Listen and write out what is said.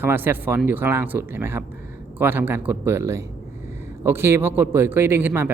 คำว่า Z Font อยู่ข้างล่างสุดเห็นไหมครับ ก็ทำการกดเปิดเลย โอเคพอกดเปิดก็เด้งขึ้นมาแบบ